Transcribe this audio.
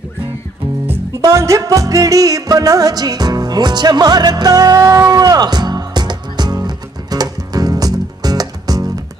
बांधे पगड़ी बनाजी मूछ मारता।